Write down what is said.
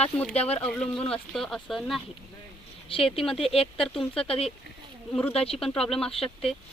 मुद्द्यावर अवलंबून असतं असं नाही. शेतीमध्ये एक तर तुमचं कधी मृदाची पण प्रॉब्लेम असू शकते.